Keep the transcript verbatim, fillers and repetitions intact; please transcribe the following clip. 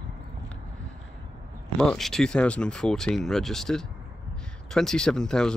March two thousand fourteen registered, twenty-seven thousand.